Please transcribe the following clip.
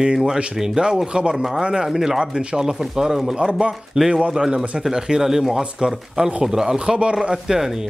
22. ده أول خبر معانا، أمين العبد إن شاء الله في القاهرة يوم الأربعاء لوضع اللمسات الأخيرة لمعسكر الخضرة. الخبر الثاني.